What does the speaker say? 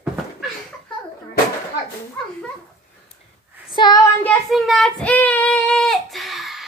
So I'm guessing that's it.